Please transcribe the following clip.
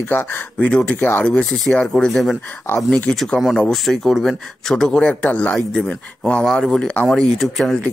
ভিডিওটিকে আরও বেশি শেয়ার করে দেবেন। আপনি কিছু কমেন্ট অবশ্যই করবেন, ছোট করে একটা লাইক দেবেন এবং আবার বলি, আমার এই ইউটিউব চ্যানেলটি।